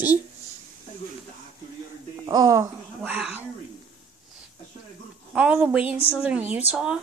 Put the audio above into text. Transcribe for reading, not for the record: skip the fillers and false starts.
Oh, wow. All the way in southern Utah?